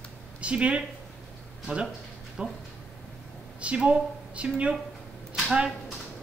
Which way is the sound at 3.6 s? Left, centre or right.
Right.